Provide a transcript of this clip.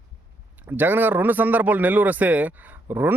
జగన్ గారు 2 సందర్భాలు నెల్లూరు వస్తే 2